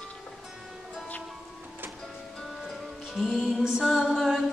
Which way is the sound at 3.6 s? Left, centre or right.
Centre.